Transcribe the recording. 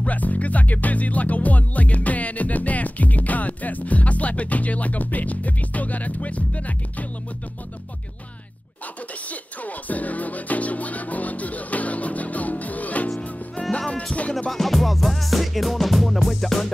Rest, 'cause I get busy like a one-legged man in an ass-kicking contest. I slap a DJ like a bitch. If he still got a twitch, then I can kill him with the motherfucking line. I put the shit to him. Center of attention when I'm rolling through the hood, I'm up to no good. Now I'm talking about a brother sitting on the corner with the under.